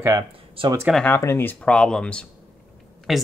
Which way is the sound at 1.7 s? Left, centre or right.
Centre.